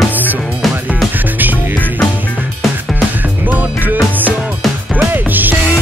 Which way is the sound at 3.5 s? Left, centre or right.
Right.